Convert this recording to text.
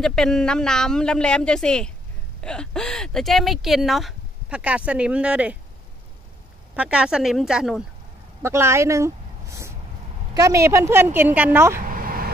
จะเป็นน้ำๆแหลมๆจังสิ แต่เจ๊ไม่กินเนาะผักกาดสนิมเด้อเด็ ผักกาดสนิมจ้ะนุ่น บักหลายหนึ่ง ก็มีเพื่อนๆกินกันเนาะ